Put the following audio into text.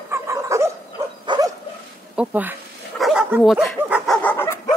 Опа. Вот.